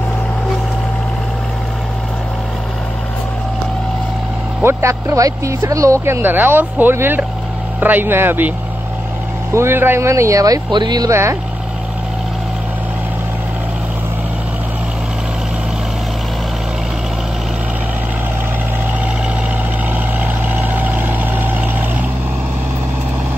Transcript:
वो ट्रैक्टर भाई तीसरे लो के अंदर है और 4 व्हील ड्राइव में है, अभी 2 व्हील ड्राइव में नहीं है भाई, 4 व्हील में है।